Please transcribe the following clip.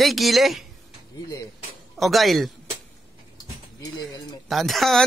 Hey, Gile. Gile. O Gail. Gile helmet. Tandaan.